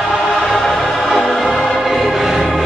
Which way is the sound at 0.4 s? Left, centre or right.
Centre.